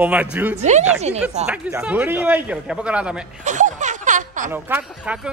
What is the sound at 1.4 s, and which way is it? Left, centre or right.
Speech, centre.